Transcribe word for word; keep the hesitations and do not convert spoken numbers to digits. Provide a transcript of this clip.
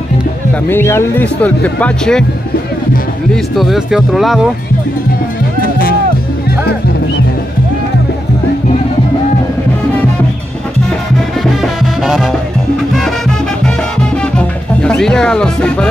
También ya listo el tepache, listo de este otro lado. Y así llegan los diferentes.